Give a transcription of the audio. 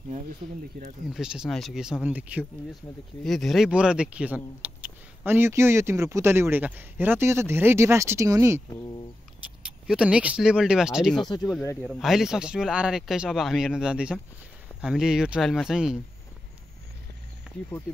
यहाँ यसो पनि देखिरहेको छ। इन्फेस्टेसन आइसक्यो, यसमा पनि देखियो। यसमा देखियो। ए, धेरै बोरा देखिएछन्। अनि यो के हो? यो तिम्रो पुतली उडेका, हेर त, यो त धेरै डिभास्टेटिङ हो नि। यो त next level devastating हो। Susceptible variety हेरौँ। Highly susceptible RR 21। अब हामी हेर्न जाँदैछौँ। हामीले यो ट्रायलमा चाहिँ T40।